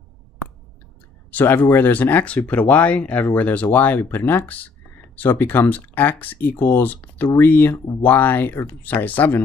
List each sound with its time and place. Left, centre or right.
1.3 s speech: left